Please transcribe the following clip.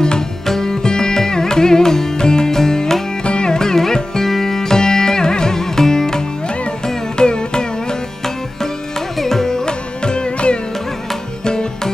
(no speech)